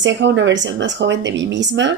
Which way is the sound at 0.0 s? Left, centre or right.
Right.